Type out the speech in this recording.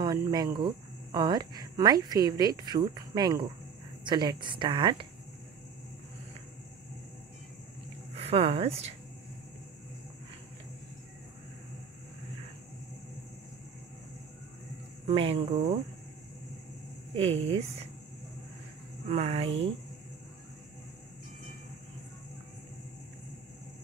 On mango or my favorite fruit mango. So let's start. First, mango is my